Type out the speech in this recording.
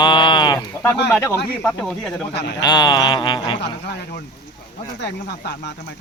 ถ้าคุณมาเจ้าของที่ปั๊บเจ้าของที่อาจจะโดนคดี อ่า ศาลประชาชนเพราะตั้งแต่มีคำสั่งศาลมาทำไม